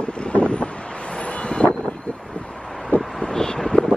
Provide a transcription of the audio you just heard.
Shit.